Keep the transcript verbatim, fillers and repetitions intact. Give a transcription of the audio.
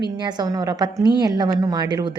ವಿನ್ಯಾಸವನ್ನು ಅವರ ಪತ್ನಿಯೇ ಎಲ್ಲವನ್ನು ಮಾಡಿರುವುದು.